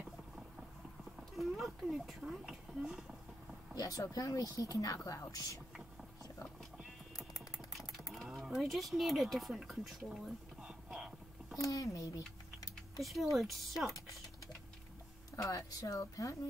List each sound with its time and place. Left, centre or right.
1.3 s speech: centre
3.7 s speech: left
5.3 s speech: left
7.2 s typing: left
8.1 s speech: centre
11.5 s speech: left
12.5 s typing: left
13.0 s speech: centre
15.3 s speech: left